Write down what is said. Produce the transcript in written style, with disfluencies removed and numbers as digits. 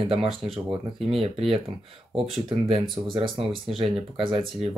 Домашних животных, имея при этом общую тенденцию возрастного снижения показателей.